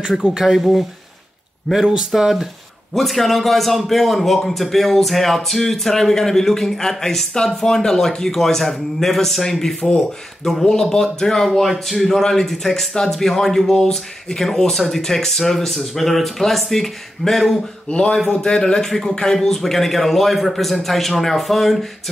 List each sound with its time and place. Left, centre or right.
0.2 s speech: centre
1.7 s speech: centre
2.2 s a man's voice: centre
17.8 s a man's voice: left
18.9 s a man's voice: centre